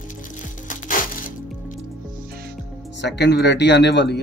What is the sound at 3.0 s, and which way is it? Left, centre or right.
Speech, left.